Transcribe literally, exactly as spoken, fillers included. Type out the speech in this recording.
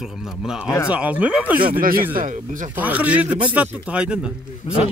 Мына мына алса алмай ма мына жерде Жоқ, мына негізі? жақта, мына жақта. Тақыр жерді тастатты, тайды.